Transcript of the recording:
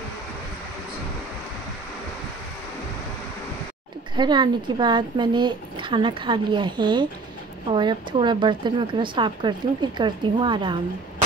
तो घर आने के बाद मैंने खाना खा लिया है और अब थोड़ा बर्तन वगैरह साफ़ करती हूँ, फिर करती हूँ आराम।